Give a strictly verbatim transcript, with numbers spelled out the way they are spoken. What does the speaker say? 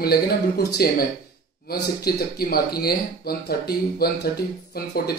मिलेगी ना, बिल्कुल सेम है। एक सौ साठ तक की मार्किंग है, एक सौ तीस, एक सौ तीस, एक सौ चालीस।